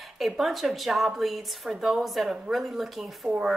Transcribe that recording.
A bunch of job leads for those that are really looking for